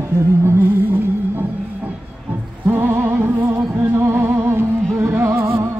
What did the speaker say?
En mí solo te nombra.